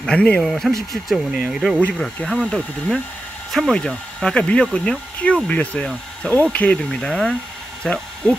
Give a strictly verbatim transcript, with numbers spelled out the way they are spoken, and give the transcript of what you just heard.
맞네요. 삼십칠 점 오네요. 이를 오십으로 갈게요. 한 번 더 누르면 삼 번이죠. 아까 밀렸거든요. 쭉 밀렸어요. 자, 오케이 누릅니다. 자,